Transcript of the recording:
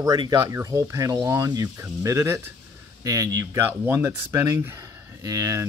Already got your whole panel on, you've committed it, and you've got one that's spinning, and